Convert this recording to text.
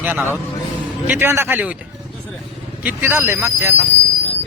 घेणार आहोत. किती वेळा खाली होते? किती चाललंय मागच्या आता?